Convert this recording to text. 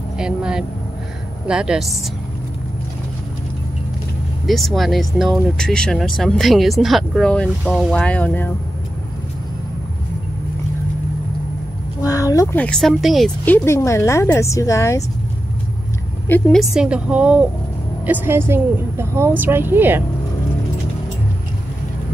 And my lettuce. This one is no nutrition or something. It's not growing for a while now. Wow, look like something is eating my lettuce, you guys. It's missing the whole, it's having the holes right here.